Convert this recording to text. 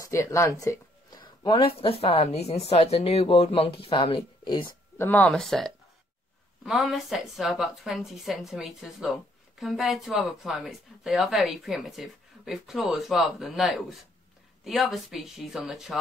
The Atlantic. One of the families inside the New World monkey family is the marmoset. Marmosets are about 20 centimetres long. Compared to other primates, they are very primitive, with claws rather than nails. The other species on the chart